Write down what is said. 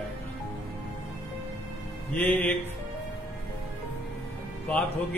ये एक बात होगी।